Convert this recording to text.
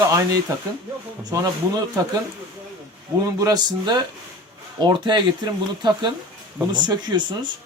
Aynayı takın. Sonra bunu takın. Bunun burasında ortaya getirin. Bunu takın. Bunu söküyorsunuz.